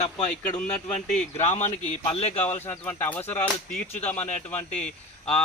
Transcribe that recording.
తప్ప ఇక్కడ ఉన్నటువంటి గ్రామానికి పల్లె కావాల్సినటువంటి అవసరాలు తీర్చుదామనేటువంటి.